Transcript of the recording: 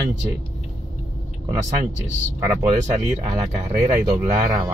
Sánchez para poder salir a la carrera y doblar.